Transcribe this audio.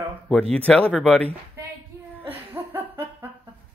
What do you tell everybody? Thank you.